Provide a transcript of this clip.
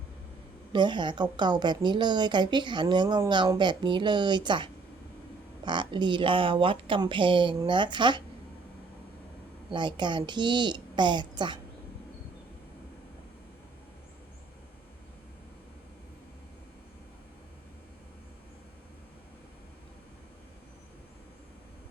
เนื้อหาเก่าๆแบบนี้เลยค่ะพี่ขาเนื้อเงาๆแบบนี้เลยจ้ะ พระลีลาวัดกำแพงนะคะ รายการที่8จ้ะ